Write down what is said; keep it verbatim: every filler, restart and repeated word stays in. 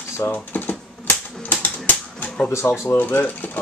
So, hope this helps a little bit.